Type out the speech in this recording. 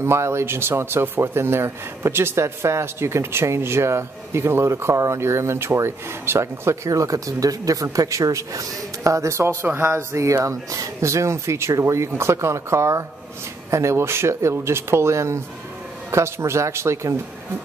Mileage and so on and so forth in there. But just that fast, you can change, you can load a car onto your inventory. So I can click here, look at the different pictures. This also has the zoom feature to where you can click on a car and it'll just pull in. Customers actually can